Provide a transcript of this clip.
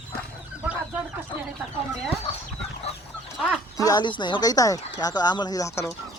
बघा जड कसली आहे त्या कोंबड्या. ती आलीच नाही. हो का, इथं आहे. आम्हाला हिला हाकालो.